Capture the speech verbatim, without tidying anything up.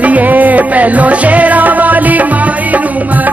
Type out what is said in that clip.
पहलो शेरा वाली। माई।